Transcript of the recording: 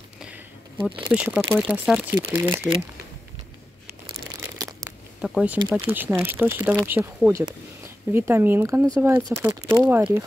Вот тут еще какое-то ассорти привезли. Такое симпатичное. Что сюда вообще входит? Витаминка называется, фруктово-ореховая.